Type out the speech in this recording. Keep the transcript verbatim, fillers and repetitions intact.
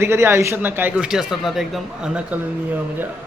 कधी कधी आयुष्यात ना काही गोष्टी असतात ना, ते एकदम अनकलनीय म्हणजे.